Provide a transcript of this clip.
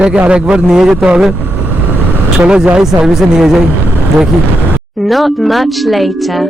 এটাকে আরেকবার নিয়ে যেতে হবে। চলো যাই, সার্ভিসে নিয়ে যাই, দেখি। Not much later.